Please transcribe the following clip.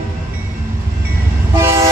(no speech)